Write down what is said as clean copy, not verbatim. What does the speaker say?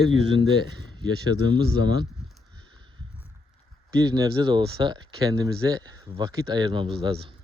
Yeryüzünde yaşadığımız zaman bir nebze de olsa kendimize vakit ayırmamız lazım.